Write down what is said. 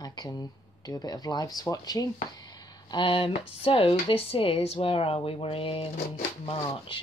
I can do a bit of live swatching. So this is, where are we? We're in March.